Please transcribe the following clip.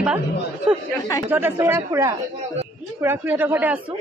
য'ত আছো সেয়া খুৰা খুৰীহঁতৰ ঘৰতে আছো।